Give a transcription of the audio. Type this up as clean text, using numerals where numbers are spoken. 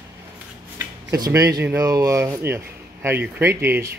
It's amazing though, you know, how you create these.